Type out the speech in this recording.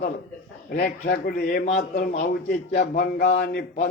ప్రేక్షకులు ఏమాత్రం ఔచిత్య భంగాన్ని.